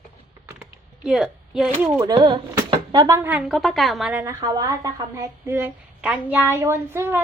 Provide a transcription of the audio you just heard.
เยอะเยอะอยู่เด้อ แล้วบางทันก็ประกาศออกมาแล้วนะคะ ว่าจะ comeback เดือนกันยายน ซึ่งเรา